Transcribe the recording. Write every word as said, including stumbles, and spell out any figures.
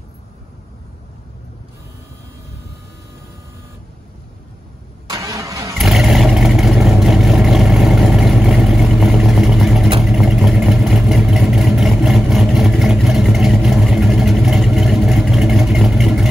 (no speech)